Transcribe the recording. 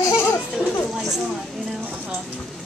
Still with the lights on, you know? Uh-huh.